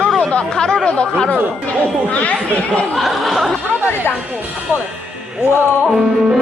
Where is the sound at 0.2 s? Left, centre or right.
Left.